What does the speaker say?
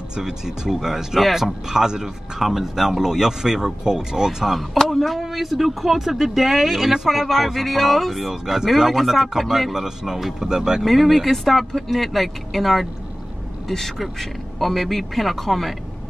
Positivity too, guys. Drop some positive comments down below. Your favorite quotes all the time. Oh, remember when we used to do quotes of the day in the front of our videos? Guys, if y'all want that to come back, let us know. We put that back. Maybe we could start putting it like in our description, or maybe pin a comment.